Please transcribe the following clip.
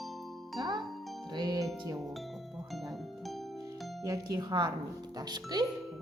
Та третє око, погляньте, які гарні пташки.